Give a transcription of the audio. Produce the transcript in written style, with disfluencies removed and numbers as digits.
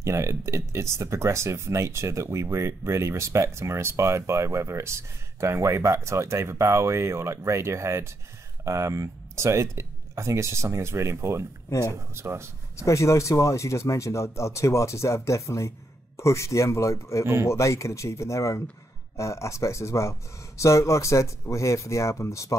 You know, it's the progressive nature that we really respect and we're inspired by, whether it's going way back to like David Bowie or like Radiohead. So I think it's just something that's really important to us. Especially those two artists you just mentioned are two artists that have definitely pushed the envelope of what they can achieve in their own aspects as well. So, like I said, we're here for the album The Spy.